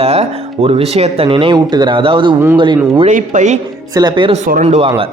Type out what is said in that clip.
ஒரு விஷயத்தை நினைவூட்டுகிறேன். அதாவது உங்களின் உழைப்பை சில பேர் சுரண்டுவாங்க.